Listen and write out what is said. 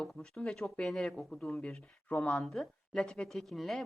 Okumuştum ve çok beğenerek okuduğum bir romandı. Latife Tekin'le.